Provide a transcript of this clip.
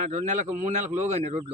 2 నెలలకు 3 నెలలకు లోగాని రోడ్లు.